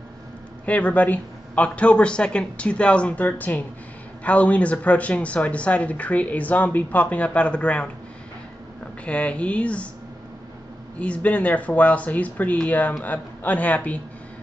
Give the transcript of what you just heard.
Hey everybody, October 2nd, 2013. Halloween is approaching, so I decided to create a zombie popping up out of the ground. Okay, he's been in there for a while, so he's pretty unhappy.